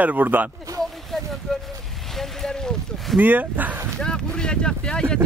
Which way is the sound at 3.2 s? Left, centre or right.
Right.